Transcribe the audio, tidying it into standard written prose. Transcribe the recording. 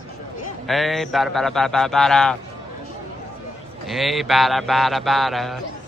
Hey, bada, bada, bada, bada, bada. Hey, bada, bada, bada.